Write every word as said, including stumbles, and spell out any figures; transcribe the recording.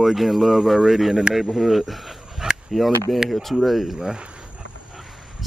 Boy getting love already in the neighborhood. He only been here two days, man.